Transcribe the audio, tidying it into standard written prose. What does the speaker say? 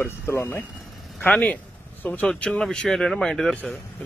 పరిస్థితులు ఉన్నాయి. కానీ సో చిన్న విషయం ఏంటంటే మా ఇంటి దగ్గర.